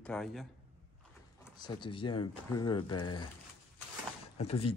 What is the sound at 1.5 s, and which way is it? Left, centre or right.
Speech, centre.